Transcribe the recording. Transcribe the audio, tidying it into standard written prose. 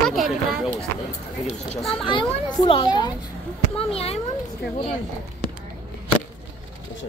I think our bill was late. I think it was just Mom, I want to see Hold on, it. Guys. Mommy, I want to see Okay, hold on.